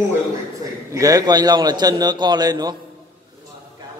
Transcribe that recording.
Ghế của anh Long là chân nó co lên đúng không?